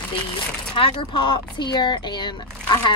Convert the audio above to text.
These Tiger Pops here, and I have